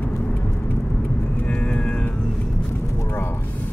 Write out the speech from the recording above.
And we're off.